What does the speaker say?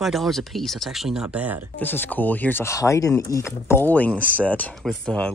$5 a piece. That's actually not bad. This is cool. Here's a Hide and Eek bowling set with